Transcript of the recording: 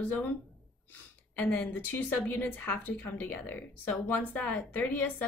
Zone, and then the two subunits have to come together. So once that 30S